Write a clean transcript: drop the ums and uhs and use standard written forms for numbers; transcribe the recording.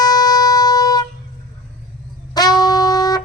(no speech)